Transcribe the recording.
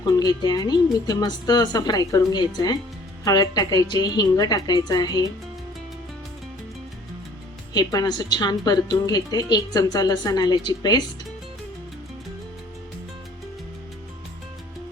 टाकून घेते आणि मी ते मस्त असं फ्राय करून घ्यायचं आहे. हळद टाकायची, हिंग टाकायचं आहे. हे पण असं छान परतून घेते. 1 चमचा लसण आल्याची पेस्ट.